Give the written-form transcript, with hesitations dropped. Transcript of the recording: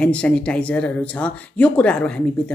Hand सेनिटाइजरहरू छ, यो कुराहरू हामी वितरण।